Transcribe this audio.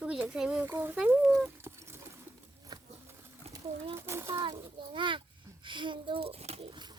กูอยากใส่มือกูใส่มือ กูยังคนซ่อนอยู่เดี๋ยวนะ ดู.